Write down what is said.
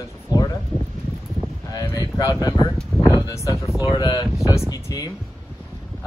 Central Florida. I am a proud member of the Central Florida Showski team.